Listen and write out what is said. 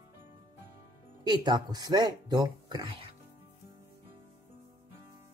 I tako sve do kraja.